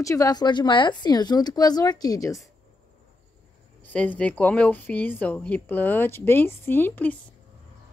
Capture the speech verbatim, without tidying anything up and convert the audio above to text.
Cultivar a flor de maio assim, ó, junto com as orquídeas. Vocês veem como eu fiz, ó, o replant, bem simples.